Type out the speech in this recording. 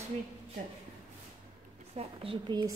Ensuite, ça, j'ai payé.